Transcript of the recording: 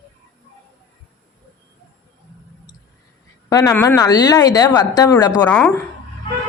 இப்போ நம்ம நல்லா இதை வத்த விட போகிறோம்.